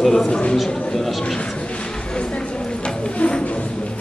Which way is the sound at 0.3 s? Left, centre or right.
Left.